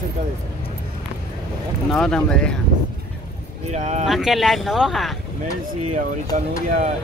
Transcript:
No, no me deja. Mira. Más que la enoja. Messi, ahorita Nuria.